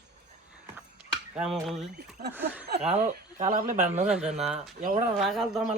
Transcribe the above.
काय मग काल काल आपले भांडणं झालं ना, एवढा राग आला मला.